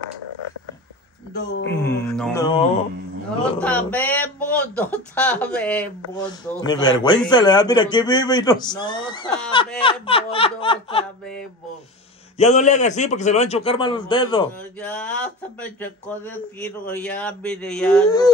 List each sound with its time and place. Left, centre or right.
1.3 s speech: left
1.7 s mantra: centre
3.5 s speech: centre
9.8 s laughter: centre
12.4 s speech: centre